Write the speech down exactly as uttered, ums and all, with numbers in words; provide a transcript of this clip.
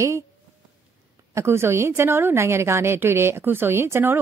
အခုဆိုရင်ကျွန်တော်တို့နိုင်ငံတကာနဲ့တွေ့တယ်။အခုဆိုရင်ကျွန်တော်တို့